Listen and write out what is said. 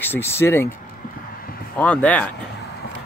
Actually sitting on that.